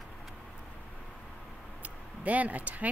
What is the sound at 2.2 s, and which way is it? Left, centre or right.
Speech, right.